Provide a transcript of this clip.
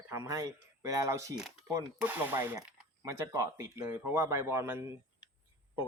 ทำให้เวลาเราฉีดพ่นปุ๊บลงไปเนี่ย มันจะเกาะติดเลย เพราะว่าใบบอนมัน ปก